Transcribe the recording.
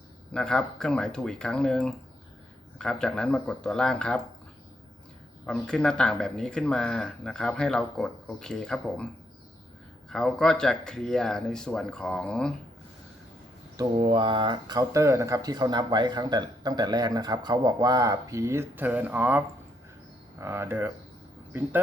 นะครับ เครื่องหมายถูกอีกครั้งหนึ่งนะครับ จากนั้นมากดตัวล่างครับพอมันขึ้นหน้าต่างแบบนี้ขึ้นมานะครับ ให้เรากดโอเคครับผม เขาก็จะเคลียร์ในส่วนของตัวเคาน์เตอร์นะครับที่เขานับไว้ครั้งแต่ตั้งแต่แรกนะครับ เขาบอกว่า please turn off the printer.